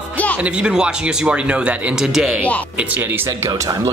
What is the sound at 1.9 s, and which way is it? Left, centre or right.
Speech, centre.